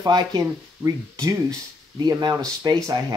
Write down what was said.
I can reduce the amount of space I